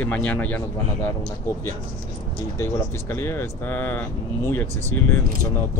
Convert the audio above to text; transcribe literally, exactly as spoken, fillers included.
Mañana ya nos van a dar una copia. Y te digo, la fiscalía está muy accesible, nos han dado